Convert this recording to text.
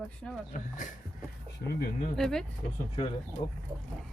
Bak şuna bak. Şunu diyorsun değil mi? Evet. Olsun şöyle hop.